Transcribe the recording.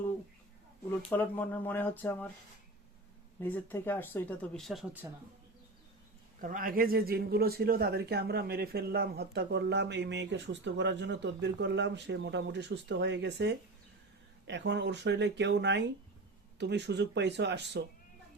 উলট পালট মনে মনে হচ্ছে আমার। নিজের থেকে আসছো, এটা তো বিশ্বাস হচ্ছে না। কারণ আগে যে জিনগুলো ছিল তাদেরকে আমরা মেরে ফেললাম, হত্যা করলাম, এই মেয়েকে সুস্থ করার জন্য তদবির করলাম, সে মোটামুটি সুস্থ হয়ে গেছে। এখন ওর শরীরে কেউ নাই, তুমি সুযোগ পাইছো, আসছো।